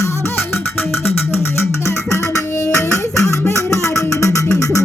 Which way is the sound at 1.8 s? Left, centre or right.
Left.